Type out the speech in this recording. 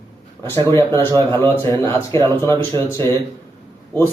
আশা করি আপনারা সবাই ভালো আছেন। আজকের আলোচনা বিষয় হচ্ছে।